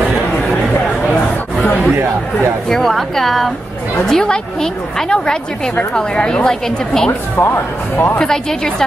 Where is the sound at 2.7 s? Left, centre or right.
Centre.